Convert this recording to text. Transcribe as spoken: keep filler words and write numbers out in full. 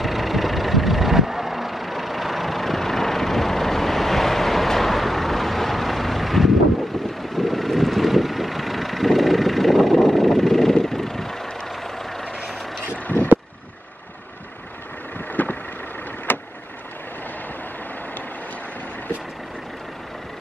(no speech)